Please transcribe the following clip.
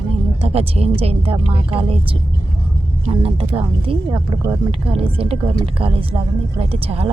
ఇంతగా చేంజ్ అయిందా మా కాలేజ్ అన్నంతగా ఉంది. అప్పుడు గవర్నమెంట్ కాలేజ్ అంటే గవర్నమెంట్ కాలేజ్ లాగా ఉంది. ఇప్పుడైతే చాలా.